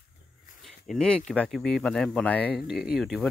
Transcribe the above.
এনেই কিবা কিবি মানে বনাই ইউটিউবত।